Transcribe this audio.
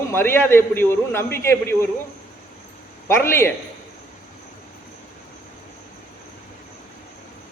மரியாதை எப்படி வரும்? நம்பிக்கை எப்படி வரும்? வரலையே.